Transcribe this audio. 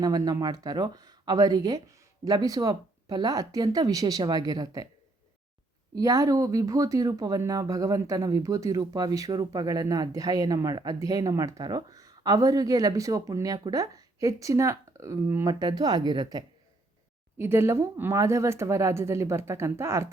ಮಾಡ್ತಾರೋ ಅವರಿಗೆ ಲಭಿಸುವ ಫಲ ಅತ್ಯಂತ ವಿಶೇಷವಾಗಿರುತ್ತೆ. ಯಾರು ವಿಭೂತಿ ರೂಪವನ್ನು, ಭಗವಂತನ ವಿಭೂತಿ ರೂಪ ವಿಶ್ವರೂಪಗಳನ್ನು ಅಧ್ಯಯನ ಮಾಡ್ತಾರೋ ಅವರಿಗೆ ಲಭಿಸುವ ಪುಣ್ಯ ಕೂಡ ಹೆಚ್ಚಿನ ಮಟ್ಟದ್ದು ಆಗಿರುತ್ತೆ. ಇದೆಲ್ಲವೂ ಮಾಧವ ಸ್ತವರಾಜದಲ್ಲಿ ಬರ್ತಕ್ಕಂಥ ಅರ್ಥ.